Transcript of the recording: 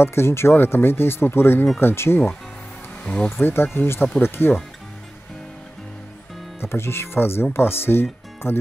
Que a gente olha, também tem estrutura ali no cantinho, ó. Vamos aproveitar que a gente tá por aqui, ó. Dá pra gente fazer um passeio ali.